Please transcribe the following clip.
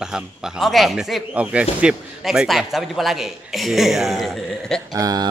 Paham, paham. paham ya. Oke, Sip. Oke, sip. Next time, sampai jumpa lagi. Iya.